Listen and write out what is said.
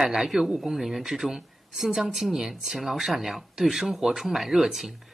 在来粤务工人员之中，新疆青年勤劳善良，对生活充满热情。